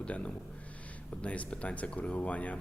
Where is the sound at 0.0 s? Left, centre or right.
Left.